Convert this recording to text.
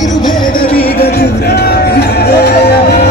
ಭೇದವೀಗ ದೂರವಾಗಿದೆ.